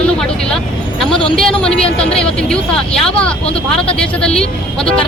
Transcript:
ಮಾಡುವುದಿಲ್ಲ. ನಮ್ಮದು ಒಂದೇ ಏನೋ ಮನವಿ ಅಂತಂದ್ರೆ, ಇವತ್ತಿನ ದಿವಸ ಯಾವ ಒಂದು ಭಾರತ ದೇಶದಲ್ಲಿ ಒಂದು.